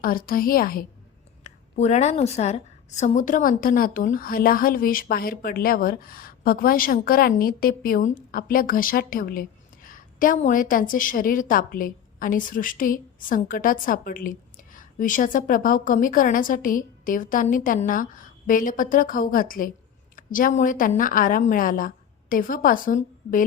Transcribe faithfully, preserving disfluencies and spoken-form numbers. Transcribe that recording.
अर्थही आहे. पुराणानुसार समुद्रमंथनातून हलाहल विष बाहेर पडल्यावर भगवान शंकरांनी ते पिऊन आपल्या घशात ठेवले. त्यामुळे त्यांचे शरीर तापले आणि सृष्टी संकटात सापडली. विषाचा प्रभाव कमी करण्यासाठी देवतांनी त्यांना बेलपत्र खाऊ घातले, ज्यामुळे त्यांना आराम मिळाला. तेव्हापासून बेल.